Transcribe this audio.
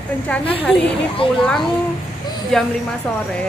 Rencana hari ini pulang jam 5 sore.